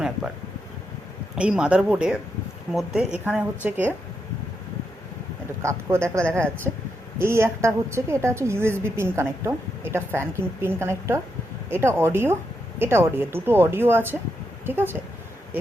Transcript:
একবার এই মাদারবোর্ডের মধ্যে এখানে হচ্ছে কি, একটু কাত করে দেখালে দেখা যাচ্ছে, এই একটা হচ্ছে কি, এটা হচ্ছে USB pin connector, এটা fan pin connector, এটা অডিও, এটা অডিও, দুটো অডিও আছে, ঠিক আছে।